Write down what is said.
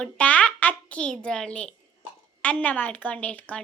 ಊಟ ಅಕ್ಕಿ ಇದರಲ್ಲಿ ಅನ್ನ ಮಾಡ್ಕೊಂಡು ಇಟ್ಕೊಂಡು.